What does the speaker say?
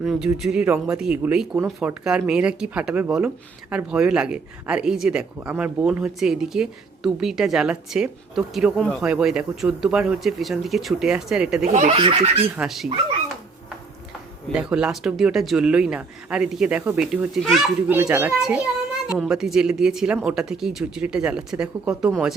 ঝুরঝুরি রংবাতি এগুলোই, কোনো ফটকা আর মেয়েরা কি ফাটাবে বলো, আর ভয়ও লাগে। আর এই যে দেখো আমার বোন হচ্ছে এদিকে তুবড়িটা জ্বালাচ্ছে, তো কীরকম ভয় ভয় দেখো, 14 বার হচ্ছে পেছন দিকে ছুটে আসছে। আর এটা দেখে বেটি হচ্ছে কি হাসি, দেখো লাস্ট অব্দি ওটা জ্বললোই না। আর এদিকে দেখো বেটি হচ্ছে ঝুরঝুরিগুলো জ্বালাচ্ছে, মোমবাতি জেলে দিয়েছিলাম ওটা থেকেই ঝুরঝুরিটা জ্বালাচ্ছে, দেখো কত মজা।